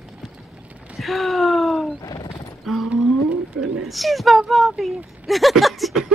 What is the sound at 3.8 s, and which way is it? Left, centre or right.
Speech, centre.